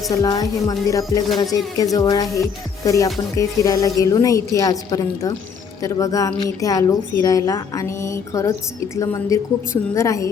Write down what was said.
चला, हे मंदिर आपल्या घराच्या इतक्या जवळ आहे, तरी आपण काही फिरायला गेलो नाही इथे आजपर्यंत. तर बघा, आम्ही इथे आलो फिरायला आणि खरंच इथलं मंदिर खूप सुंदर आहे.